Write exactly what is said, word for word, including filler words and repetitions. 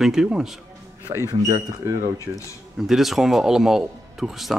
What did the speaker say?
Flinke jongens. vijfendertig eurotjes. En dit is gewoon wel allemaal toegestaan.